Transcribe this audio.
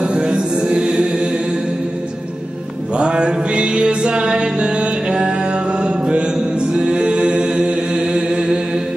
Sind, weil wir seine Erben sind.